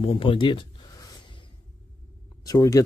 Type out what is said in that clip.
1.8. So we get